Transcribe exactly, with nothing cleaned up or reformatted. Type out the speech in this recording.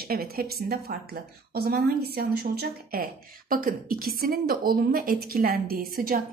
Evet, hepsinde farklı. O zaman hangisi yanlış olacak? E. Bakın ikisinin de olumlu etkilendiği sıcaklık.